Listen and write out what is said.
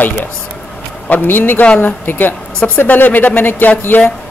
YS, और mean निकालना है, ठीक है। सबसे पहले बेटा मैंने क्या किया है?